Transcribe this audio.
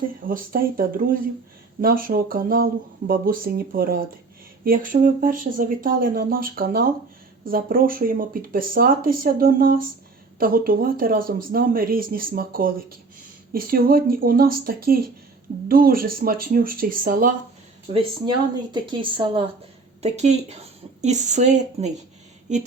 Гостей та друзів нашого каналу Бабусині Поради. І якщо ви вперше завітали на наш канал, запрошуємо підписатися до нас та готувати разом з нами різні смаколики. І сьогодні у нас такий дуже смачнющий салат, весняний такий салат, такий і ситний, і